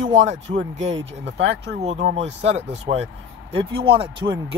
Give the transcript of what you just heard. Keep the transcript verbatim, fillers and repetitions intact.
You want it to engage, and the factory will normally set it this way, if you want it to engage,